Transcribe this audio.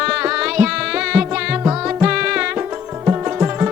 আয়া।